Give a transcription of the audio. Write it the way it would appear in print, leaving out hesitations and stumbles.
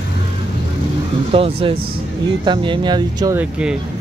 Entonces, y también me ha dicho de que